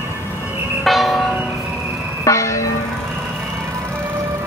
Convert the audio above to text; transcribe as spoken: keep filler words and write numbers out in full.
(no speech)